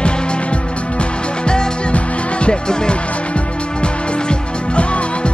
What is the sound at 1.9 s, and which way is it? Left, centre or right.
Music, left.